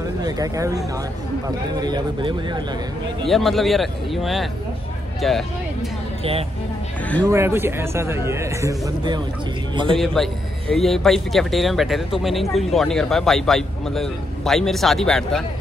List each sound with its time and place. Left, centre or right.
0.2 s a man's voice: centre
3.3 s a man's voice: centre
7.2 s a man's voice: centre
9.9 s a man's voice: centre